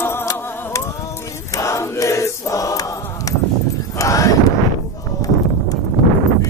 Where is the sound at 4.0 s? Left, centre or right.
Left.